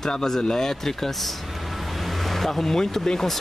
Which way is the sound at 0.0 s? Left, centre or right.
Centre.